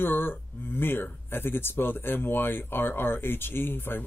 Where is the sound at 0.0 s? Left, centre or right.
Left.